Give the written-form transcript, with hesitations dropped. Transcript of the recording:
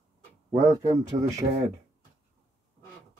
Welcome to the shed.